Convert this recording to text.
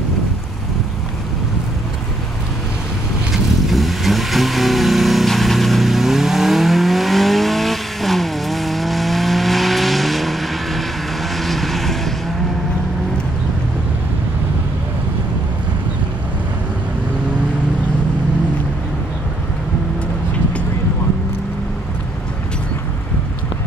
(no speech)